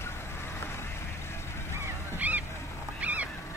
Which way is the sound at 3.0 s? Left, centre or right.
Right.